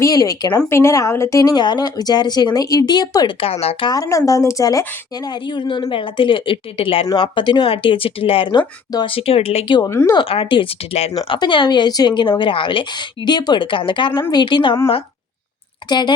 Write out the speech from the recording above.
അവിയൽ വെക്കണം. പിന്നെ രാവിലത്തേന് ഞാൻ വിചാരിച്ചേക്കുന്നത് ഇടിയപ്പം എടുക്കാമെന്നാണ്. കാരണം എന്താണെന്ന് വെച്ചാൽ ഞാൻ അരി ഉഴുന്നൊന്നും വെള്ളത്തിൽ ഇട്ടിട്ടില്ലായിരുന്നു, അപ്പത്തിനും ആട്ടി വെച്ചിട്ടില്ലായിരുന്നു, ദോശയ്ക്കോ ഇഡ്ഡലിക്കോ ഒന്നും ആട്ടി വെച്ചിട്ടില്ലായിരുന്നു. അപ്പം ഞാൻ വിചാരിച്ചു എങ്കിൽ നമുക്ക് രാവിലെ ഇടിയപ്പം എടുക്കാമെന്ന്. കാരണം വീട്ടിൽ നിന്ന് അമ്മ ചേട്ടൻ.